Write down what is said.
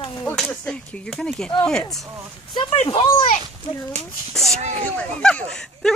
You're gonna get hit. Somebody pull it! No. There.